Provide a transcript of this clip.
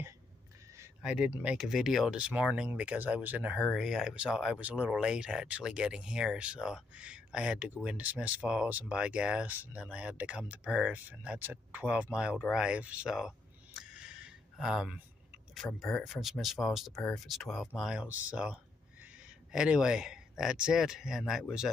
I didn't make a video this morning because I was in a hurry. I was a little late actually getting here, so I had to go into Smiths Falls and buy gas, and then I had to come to Perth, and that's a 12-mile drive. So from Smiths Falls to Perth, it's 12 miles. So anyway, that's it. And it was a